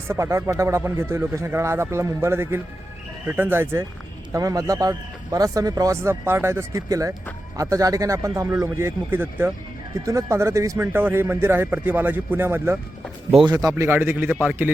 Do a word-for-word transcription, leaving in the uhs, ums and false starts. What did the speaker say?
असं पटापट पटापट आपण घेतोय लोकेशन, कारण आज आपल्याला मुंबईला देखील रिटर्न जायचं आहे. त्यामुळे मधला पार्ट बराचसा मी प्रवासाचा पार्ट आहे तो स्किप केला आहे. आता ज्या ठिकाणी आपण थांबलेलो म्हणजे एकमुखी दत्त, तिथूनच पंधरा ते वीस मिनिटावर हे मंदिर आहे प्रतिबालाजी पुण्यामधलं. बघू शकता, आपली गाडी देखील इथे पार्क केली.